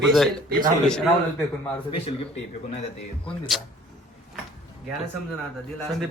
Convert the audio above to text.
राहुल फेकून मारतो. Special gift आहे, फेकून नाही जाते. कोण दिला? घ्यायला समजा ना आता दिला. संदीप.